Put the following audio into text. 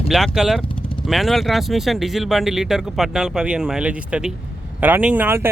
Black colour, manual transmission, diesel బండి. లీటర్కు 14-15 mileage ఇస్తుంది. Running నాలుగు.